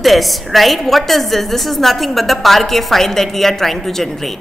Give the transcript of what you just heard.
This, right? What is this? This is nothing but the Parquet file that we are trying to generate.